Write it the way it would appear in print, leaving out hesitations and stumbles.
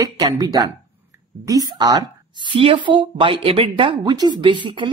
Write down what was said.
Can be done. These are CFO by EBITDA, which is basically